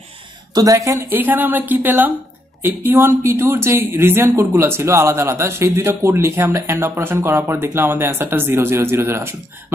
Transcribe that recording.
তো দেখেন এইখানে আমরা কি পেলাম, এই P1 P2 যে রিজিয়ন কোডগুলো ছিল আলাদা আলাদা, সেই দুইটা কোড লিখে আমরা এন্ড অপারেশন করার পর দেখলাম আমাদের অ্যান্সারটা 0000 আসলো।